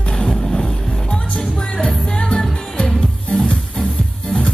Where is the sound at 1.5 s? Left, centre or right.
Left.